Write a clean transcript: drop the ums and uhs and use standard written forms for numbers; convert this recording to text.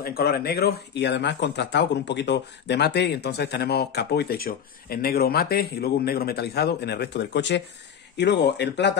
En colores negros y además contrastado con un poquito de mate, y entonces tenemos capó y techo en negro mate y luego un negro metalizado en el resto del coche. Y luego el plata.